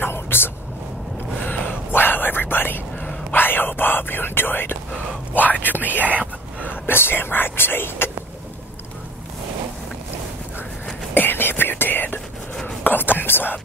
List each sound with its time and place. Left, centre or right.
0.0 s a sound: left
1.4 s whispering: left
5.3 s speech: left
5.9 s whispering: right
6.7 s speech: left
11.1 s whispering: left
12.8 s speech: left